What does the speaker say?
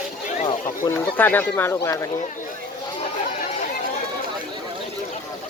ก็ขอบคุณทุกท่านนะที่มาร่วมงานวันนี้